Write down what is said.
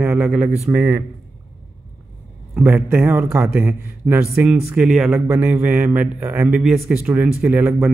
अलग अलग इसमें बैठते हैं और खाते हैं। नर्सिंग्स के लिए अलग बने हुए हैं, MBBS के स्टूडेंट्स के लिए अलग बने।